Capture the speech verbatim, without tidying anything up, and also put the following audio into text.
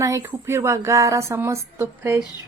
आहे खूप हिरवागार असा मस्त फ्रेश.